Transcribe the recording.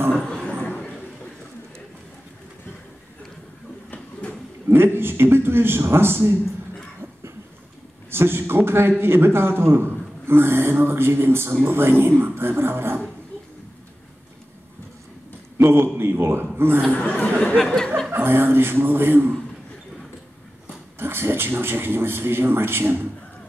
Nevíš, imituješ hlasy? Jsi konkrétní imitátor? Ne, no tak živím se mluvením, to je pravda. Novotný, vole. Ne, ale já když mluvím, tak si většinou všichni myslí, že mlčím.